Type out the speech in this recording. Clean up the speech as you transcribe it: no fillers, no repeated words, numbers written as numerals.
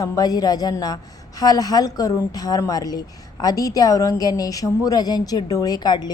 संभाजीराजांना हाल हाल करून ठार मारले. आधी त्या औरंग्याने शंभूराजांचे डोळे काढले.